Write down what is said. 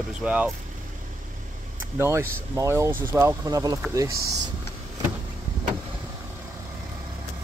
As well. Nice miles as well. Come and have a look at this.